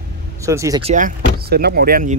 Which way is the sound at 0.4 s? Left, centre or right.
Centre.